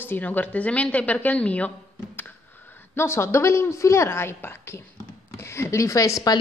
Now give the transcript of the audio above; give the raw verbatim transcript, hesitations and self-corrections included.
Postino cortesemente, perché il mio non so dove li infilerà i pacchi. Li fai spalire.